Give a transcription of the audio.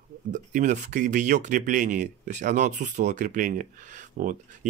Именно в ее креплении. То есть оно отсутствовало крепление. Вот.